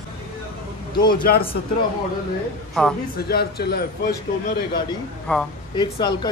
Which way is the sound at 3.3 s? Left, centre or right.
Left.